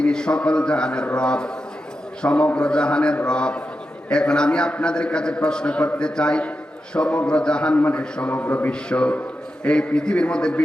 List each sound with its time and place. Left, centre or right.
0.0 s a man's voice: centre